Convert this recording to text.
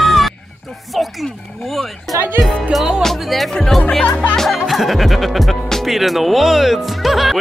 The fucking wood. Did I just go over there for no reason? Peed in the woods.